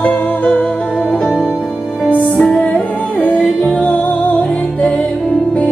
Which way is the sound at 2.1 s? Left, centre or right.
Left.